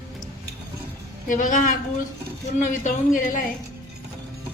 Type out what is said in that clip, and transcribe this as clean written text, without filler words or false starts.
हे बघा, हा गूळ पूर्ण वितळून गेलेला आहे.